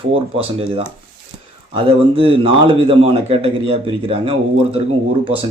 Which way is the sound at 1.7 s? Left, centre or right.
Right.